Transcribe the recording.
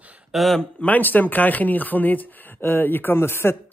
Mijn stem krijg je in ieder geval niet. Je kan de vet.